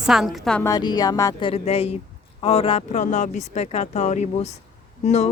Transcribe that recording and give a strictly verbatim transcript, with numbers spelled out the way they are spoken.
Sancta Maria, Mater Dei, ora pro nobis peccatoribus, nunc.